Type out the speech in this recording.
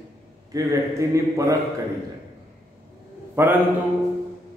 કે વ્યક્તિની પરખ કરી જાય, પરંતુ